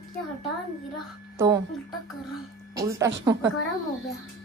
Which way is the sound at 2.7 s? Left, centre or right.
Centre.